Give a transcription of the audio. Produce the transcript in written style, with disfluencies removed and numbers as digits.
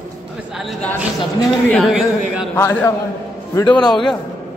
साले रात में सपने में भी आ गए तो बेकार। आ जाओ, वीडियो बनाओ क्या?